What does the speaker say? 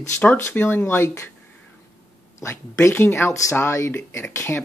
It starts feeling like baking outside at a camp.